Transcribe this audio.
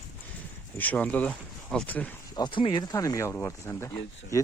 Şu anda da 6 mı 7 tane mi yavru vardı sende? 7 tane.